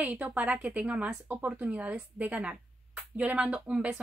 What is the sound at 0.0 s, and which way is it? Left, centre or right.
A woman's voice, right.